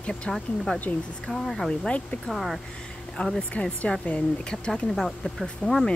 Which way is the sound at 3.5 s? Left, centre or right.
Left.